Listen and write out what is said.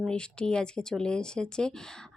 বৃষ্টি আজকে চলে এসেছে।